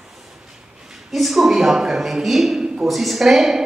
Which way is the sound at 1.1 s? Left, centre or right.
Centre.